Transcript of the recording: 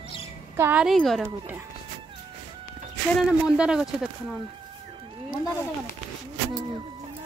କାରିଗର ଗୋଟେ। ନା, ମନ୍ଦାର ଗଛ ଦେଖ। ମନ୍ଦାର।